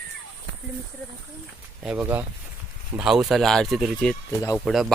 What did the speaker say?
हे बघा, भाऊ साला आरची तुरची, तर जाऊ पुढं.